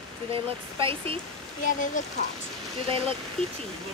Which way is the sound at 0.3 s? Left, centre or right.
Centre.